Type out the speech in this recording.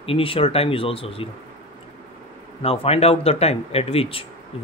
Initial time is also 0. Now find out the time at which